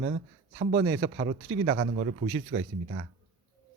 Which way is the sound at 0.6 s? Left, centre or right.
Right.